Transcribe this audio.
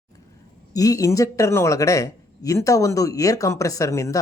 ಈ ಇಂಜೆಕ್ಟರ್ನ ಒಳಗಡೆ ಇಂಥ ಒಂದು ಏರ್ ಕಂಪ್ರೆಸರ್ನಿಂದ.